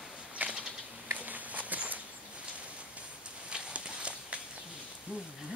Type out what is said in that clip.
(no speech)